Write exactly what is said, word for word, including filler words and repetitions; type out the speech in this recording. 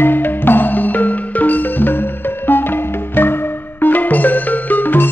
(no speech)